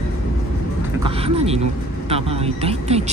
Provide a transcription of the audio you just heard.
なんか花に乗った場合、大体。